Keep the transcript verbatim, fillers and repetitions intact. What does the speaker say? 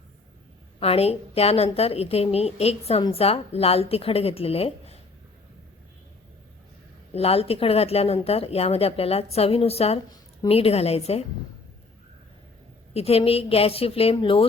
आणि त्यानंतर इथे मी एक चमचा लाल तिखट घेतलेले आहे. लाल तिखट घातल्यानंतर यामध्ये आपल्याला चवीनुसार मीठ घालायचे. इथे मी गॅसची फ्लेम लो.